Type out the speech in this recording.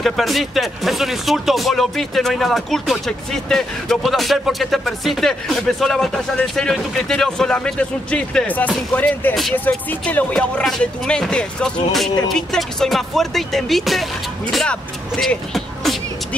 Que perdiste, es un insulto, vos lo viste, no hay nada oculto, che existe, lo puedo hacer porque te persiste. Empezó la batalla de en serio y tu criterio solamente es un chiste. Sos incoherente, si eso existe lo voy a borrar de tu mente. Sos un chiste, viste que soy más fuerte y te embiste. Mi rap te